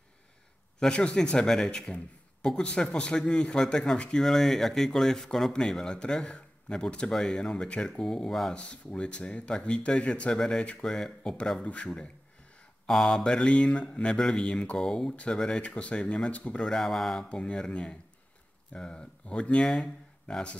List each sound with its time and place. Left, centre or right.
0.7 s speech: centre
8.5 s speech: centre
10.3 s speech: centre
10.6 s speech: left
10.9 s speech: centre
11.6 s speech: left
16.6 s speech: centre
17.3 s speech: centre